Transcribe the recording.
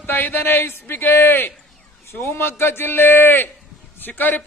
5ನೇ ಇಸ್ಬಿಗೆ ಶಿವಮೊಗ್ಗ ಜಿಲ್ಲೆ ಶಿಕಾರಿಪುರ.